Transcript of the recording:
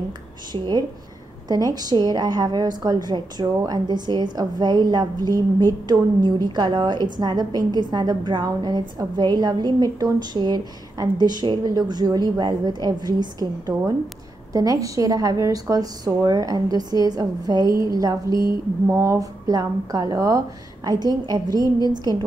Shade. The next shade I have here is called Retro, and this is a very lovely mid-tone nudie color. It's neither pink, it's neither brown, and it's a very lovely mid-tone shade, and this shade will look really well with every skin tone. The next shade I have here is called Soar, and this is a very lovely mauve plum color. I think every Indian skin tone